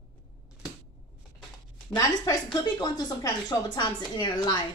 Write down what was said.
Now, this person could be going through some kind of trouble times in their life.